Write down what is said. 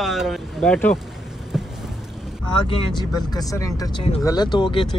बैठो। आ गए हैं जी बलकसर इंटरचेंज, गलत हो गए थे।